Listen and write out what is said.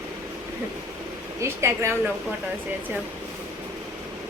ઇન્સ્ટાગ્રામનો photo છે જો.